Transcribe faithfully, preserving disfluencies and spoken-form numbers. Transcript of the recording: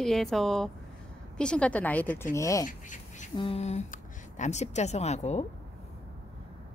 에서 피신 갔던 아이들 중에 음, 남십자성하고.